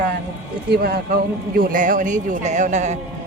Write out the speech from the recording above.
ที่ว่าเขาอยู่แล้ว อันนี้อยู่แล้วนะคะ